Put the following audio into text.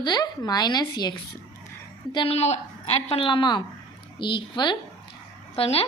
Minus X. நம்ம add பண்ணலாமா? Equal பாருங்கள்.